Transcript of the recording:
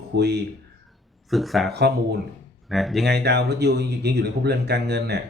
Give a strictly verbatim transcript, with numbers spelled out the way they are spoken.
คุย ศึกษาข้อมูลนะยังไงดาวมฤตยูยังอยู่ในภพเรือนการเงินเนี่ย